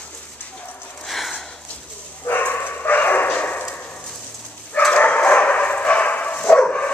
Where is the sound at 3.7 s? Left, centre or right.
Left.